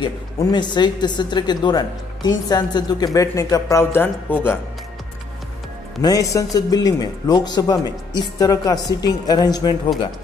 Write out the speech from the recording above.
उनमें संयुक्त सत्र के दौरान 3 सांसदों के बैठने का प्रावधान होगा। नए संसद बिल्डिंग में लोकसभा में इस तरह का सीटिंग अरेंजमेंट होगा।